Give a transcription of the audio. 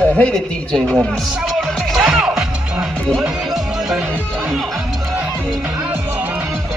Hated DJ Lennox.